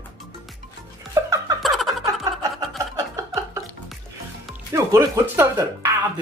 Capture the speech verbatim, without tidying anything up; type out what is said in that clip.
でもこれこっち食べたらあーって。